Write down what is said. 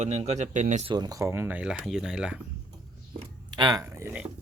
หนึ่งก็จะเป็นในส่วนของไหนล่ะ อยู่ไหนล่ะ อยู่นี่